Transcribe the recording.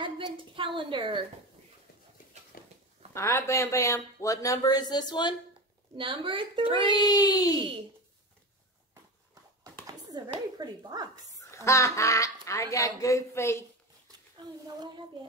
Advent calendar. All right, Bam Bam. What number is this one? Number 3. This is a very pretty box. I got Goofy. I don't even know what I have yet.